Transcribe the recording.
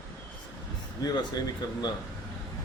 ವೀರ ಸೈನಿಕರನ್ನ.